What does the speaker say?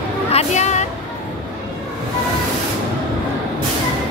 Adiyan.